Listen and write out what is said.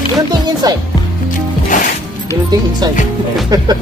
Ginunting inside. Ginunting inside.